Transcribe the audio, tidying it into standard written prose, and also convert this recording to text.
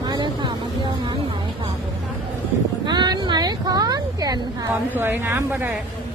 มาเลยค่ะ มาเที่ยวงานไหมค่ะ งานไหมขอนแก่นค่ะ ความสวยงามบ่ได้